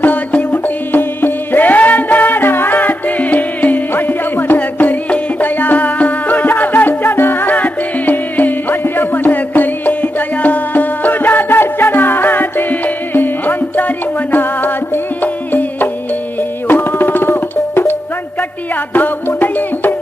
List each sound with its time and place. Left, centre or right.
0.0 s music: left
18.9 s music: left